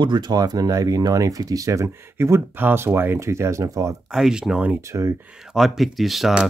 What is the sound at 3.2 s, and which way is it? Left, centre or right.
Speech, right.